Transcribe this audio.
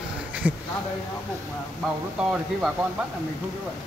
Ra đây nó bụng mà bầu nó to thì khi bà con bắt là mình không cho vậy.